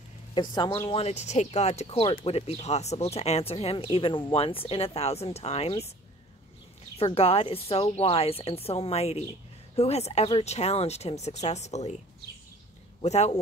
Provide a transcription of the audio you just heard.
If someone wanted to take God to court, would it be possible to answer him even once in 1,000 times? For God is so wise and so mighty. Who has ever challenged him successfully? Without